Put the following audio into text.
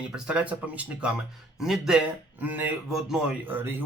Представляються помічниками. Ніде, ні в одній регіоні.